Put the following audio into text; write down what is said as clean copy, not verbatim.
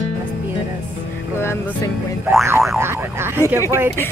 Las piedras rodando se encuentran. Qué poética.